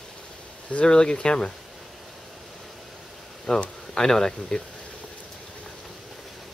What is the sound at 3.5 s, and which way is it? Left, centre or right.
Speech, left.